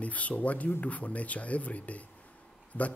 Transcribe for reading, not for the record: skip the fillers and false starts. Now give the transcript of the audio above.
If so, what do you do for nature every day? That